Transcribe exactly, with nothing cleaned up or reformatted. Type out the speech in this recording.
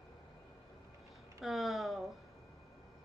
Oh.